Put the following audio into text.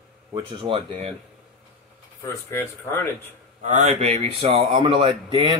Which is what, Dan? First appearance of Carnage. All right, baby. So I'm going to let Dan